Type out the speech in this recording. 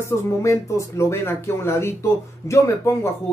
Estos momentos lo ven aquí a un ladito, yo me pongo a jugar.